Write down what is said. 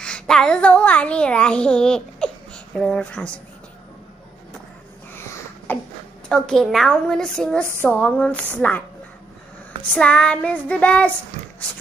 That is so funny, right? It was fascinating. Okay, now I'm going to sing a song on slime. Slime is the best.